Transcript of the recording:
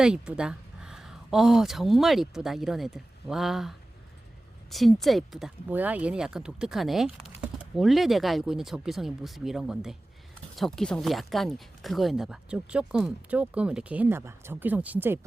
이쁘다. 정말 이쁘다. 이런 애들. 와, 진짜 이쁘다. 뭐야, 얘는 약간 독특하네. 원래 내가 알고 있는 적귀성의 모습이 이런 건데 적귀성도 약간 그거였나봐. 조금 이렇게 했나봐. 적귀성 진짜 이쁘다.